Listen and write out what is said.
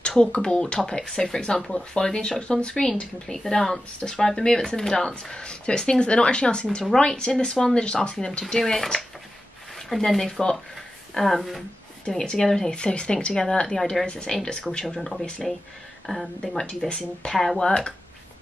Talkable topics. So for example, follow the instructions on the screen to complete the dance, describe the movements in the dance. So it's things that they're not actually asking them to write in this one, they're just asking them to do it. And then they've got doing it together, so think together. The idea is it's aimed at school children, obviously. They might do this in pair work.